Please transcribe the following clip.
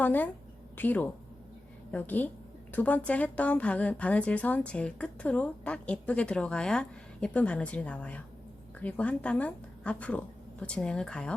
번은 뒤로, 여기 두 번째 했던 바느질 선 제일 끝으로 딱 예쁘게 들어가야 예쁜 바느질이 나와요. 그리고 한 땀은 앞으로 또 진행을 가요.